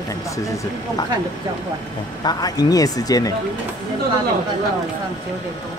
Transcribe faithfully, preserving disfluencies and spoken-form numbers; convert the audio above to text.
哎，是是是。用看的比较快。啊啊，营业时间呢？营业时间八点半到晚上九点多。